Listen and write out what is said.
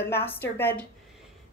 Master bed.